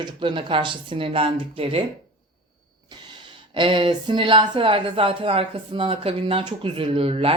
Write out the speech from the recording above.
Çocuklarına karşı sinirlendikleri. Sinirlenseler de zaten arkasından akabinden çok üzülürler.